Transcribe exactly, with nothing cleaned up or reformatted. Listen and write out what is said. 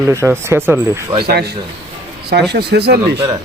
ছেচল্লিশ। চারশো ছেচল্লিশ।